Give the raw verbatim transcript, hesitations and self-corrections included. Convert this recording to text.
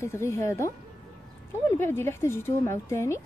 لقيت غير هذا، ومن بعد الا احتاجيتوهم عاوتاني.